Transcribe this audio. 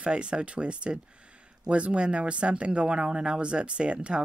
Fate So Twisted was when there was something going on and I was upset and talking.